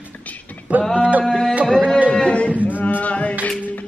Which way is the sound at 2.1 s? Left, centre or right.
Left.